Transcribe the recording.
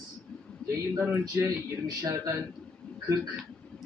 Yayından önce 20'şerden 40.